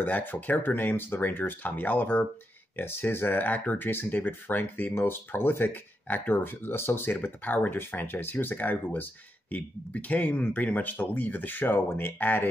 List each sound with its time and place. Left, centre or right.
0.0 s speech: left
2.7 s speech: left